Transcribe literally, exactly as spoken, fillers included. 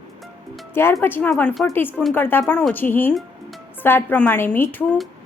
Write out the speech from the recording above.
ત્યાર પછીમાં one four teaspoon કરતાં પણ ઓછી હિંગ, સ્વાદ પ્રમાણે મીઠું.